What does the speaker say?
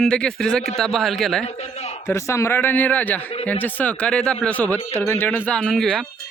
हिंद केसरीचा किताब बहाल केला आहे. तर सम्राट आणि राजा यांचे सहकार्य आहेत आपल्यासोबत, तर त्यांच्याकडे जाणून घेऊया.